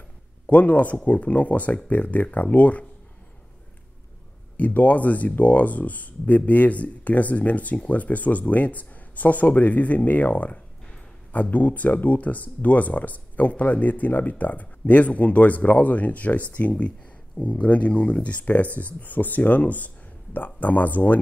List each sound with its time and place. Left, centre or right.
0.5 s speech: left
4.6 s speech: left